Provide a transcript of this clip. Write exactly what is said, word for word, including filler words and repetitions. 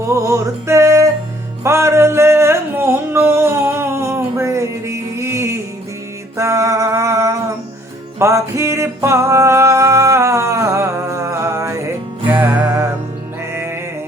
ধরতে পারলে মন বেরি দিতাম পাখির পায় কেমনে।